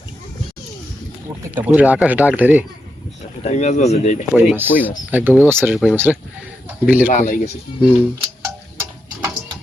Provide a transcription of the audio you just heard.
পুরো আকাশ ডাক ধরে। কই মাছ? একদম এবছরের কই মাছ রে, বিলের কই। হুম।